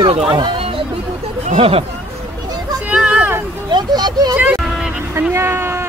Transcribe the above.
안녕.